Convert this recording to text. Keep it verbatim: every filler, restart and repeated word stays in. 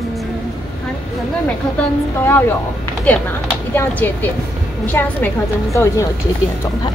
嗯，反反正每颗灯都要有电嘛，一定要接电。我们现在是每颗灯都已经有接电的状态。